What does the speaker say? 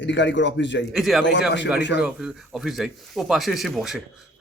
এদিকে গাড়ি করে অফিস যাই। এই যে আমি গাড়ি করে অফিস যাই, ও পাশে এসে বসে।